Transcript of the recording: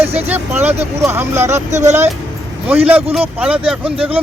এসেছে পাড়াতে পুরো হামলা। রাত্রেবেলায় মহিলাগুলো পাড়াতে এখন দেখলাম।